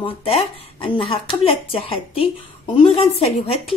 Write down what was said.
Commentaire انها قبل التحدي، ومن غنساليو هاد.